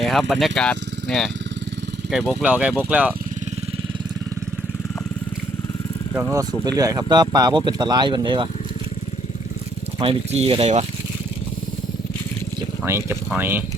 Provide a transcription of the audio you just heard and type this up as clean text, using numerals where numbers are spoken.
นี่ครับบรรยากาศเนี่ย ใกล้บกแล้วใกล้บกแล้ว เครื่องก็สูบไปเรื่อยครับแต่ว่าปลาบ่เป็นตะไลบันไดวะ หอยไปกี้ก็ได้วะ เก็บหอยเก็บหอย